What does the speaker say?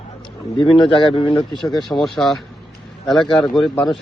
বিভিন্ন জায়গায় বিভিন্ন কৃষকের সমস্যা, এলাকার গরিব মানুষ।